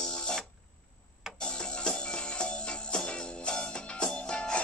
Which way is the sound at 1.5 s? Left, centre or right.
Centre.